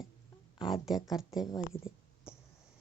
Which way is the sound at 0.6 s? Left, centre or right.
Centre.